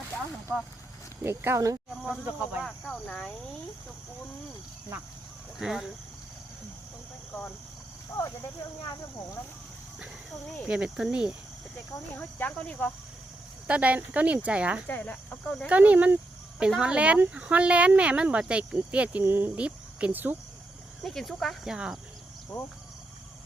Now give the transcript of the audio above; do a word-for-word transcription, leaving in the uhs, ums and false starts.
จะเอาผมก็ เลขเก้านึง จะมองว่าเก้าไหนสุกุล หนัก ก่อนลงไปก่อน โอ้จะได้เที่ยวหญ้าเที่ยวผงแล้วตรงนี้ เปลี่ยนเป็นต้นนี้ จะเก้านี่เขาจ้างเก้านี่ก็ ต้นใดเก้านิ่มใจอ่ะ ไม่ใจแล้วเอาเก้าไหน เก้านี่มันเป็นฮอลแลนด์ฮอลแลนด์แม่มันบ่ใจเตี้ยกินดิบกินสุก นี่กินซุกอะ เจ้า โอ้